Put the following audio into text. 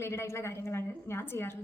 Related ആയിട്ടുള്ള കാര്യങ്ങളാണ് ഞാൻ ചെയ്യാറുള്ളത്.